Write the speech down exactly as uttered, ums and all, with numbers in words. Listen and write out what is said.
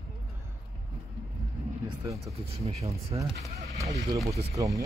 Nie stojąca tu trzy miesiące, ale do roboty skromnie.